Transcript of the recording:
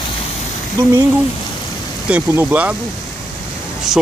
Domingo, tempo nublado.